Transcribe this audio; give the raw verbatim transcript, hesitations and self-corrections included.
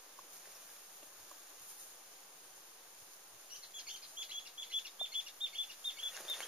(no speech)